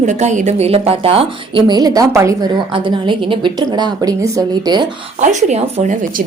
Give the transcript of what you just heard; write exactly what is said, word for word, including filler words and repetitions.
முடக்கா எதுவும் வேலை பார்த்தா என் மேல தான் பழி வரும், அதனால என்ன விட்டுருங்கடா அப்படின்னு சொல்லிட்டு ஐஸ்வர்யா ஃபோனை வச்சு.